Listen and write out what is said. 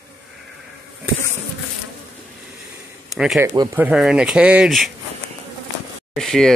Okay, we'll put her in a cage. Here she